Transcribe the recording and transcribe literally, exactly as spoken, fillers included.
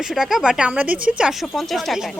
টাকা, বাট আমরা দিচ্ছি চারশো পঞ্চাশ টাকায়।